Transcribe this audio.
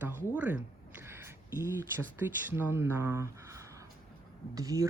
Та гори і частично на двір.